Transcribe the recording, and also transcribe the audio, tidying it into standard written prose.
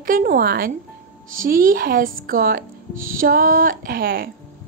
Second one, she has got short hair.